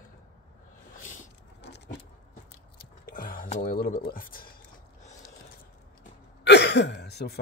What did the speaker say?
There's only a little bit left. So far.